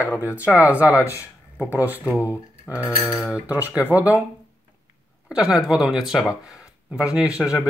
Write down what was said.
Robię. Trzeba zalać po prostu troszkę wodą, chociaż nawet wodą nie trzeba. Ważniejsze, żeby